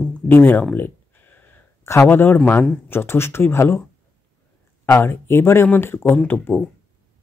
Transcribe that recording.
ডিমের অমলেট। খাওয়া দাওয়ার মান যথেষ্টই ভালো। আর এবারে আমাদের গন্তব্য।